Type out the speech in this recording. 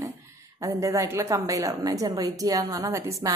അതിന്റെതായിട്ടുള്ള കമ്പൈലറിനെ generate ചെയ്യുക എന്ന് പറഞ്ഞാൽ that is.